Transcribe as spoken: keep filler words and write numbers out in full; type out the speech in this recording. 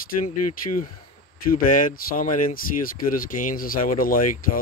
Didn't do too too bad. Some I didn't see as good as gains as I would have liked.